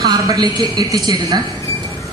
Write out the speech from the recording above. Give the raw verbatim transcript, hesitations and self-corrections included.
ഹാർബറിലേക്ക് എത്തിച്ചേരുന്നത്.